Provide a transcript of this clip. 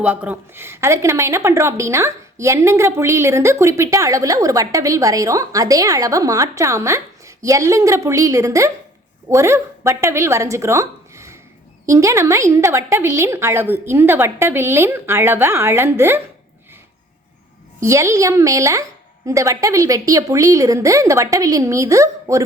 உருவாக்குறோம். அதற்கு நம்ம என்ன பண்ணுறோம் அப்படின்னா, என்னங்கிற புள்ளியிலிருந்து குறிப்பிட்ட அளவில் ஒரு வட்டவில் வரைகிறோம். அதே அளவை மாற்றாமல் எல்லுங்கிற புள்ளியிலிருந்து ஒரு வட்டவில் வரைஞ்சிக்கிறோம். இங்கே நம்ம இந்த வட்டவில்லின் அளவை அளந்து LM மேலே இந்த வட்டவில் வெட்டிய புள்ளியிலிருந்து இந்த வட்டவில்லின் மீது ஒரு